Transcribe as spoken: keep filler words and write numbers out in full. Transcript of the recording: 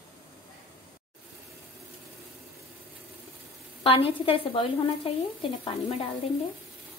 पानी अच्छी तरह से बॉईल होना चाहिए, तो इन्हें पानी में डाल देंगे।